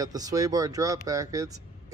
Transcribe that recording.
Got the sway bar drop brackets.